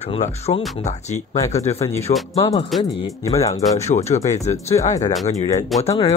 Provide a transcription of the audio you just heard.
成了双重打击。麦克对芬妮说：“妈妈和你，你们两个是我这辈子最爱的两个女人，我当然要。”